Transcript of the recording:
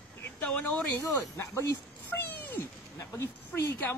Kereta warna orange kot. Nak bagi free. Nak bagi free kat.